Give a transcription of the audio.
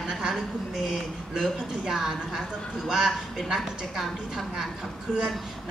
นะคะหรือคุณเมย์เลิฟพัทยานะคะต้องถือว่าเป็นนักกิจกรรมที่ทำงานขับเคลื่อน